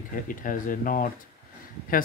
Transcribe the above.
It has a north.